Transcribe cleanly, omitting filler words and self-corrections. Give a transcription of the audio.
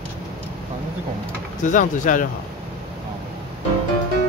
反正这个直上直下就好。